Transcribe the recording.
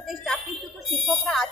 চাকরিচ্যুত শিক্ষকরা।